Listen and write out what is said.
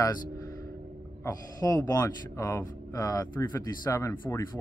Has a whole bunch of 357 44.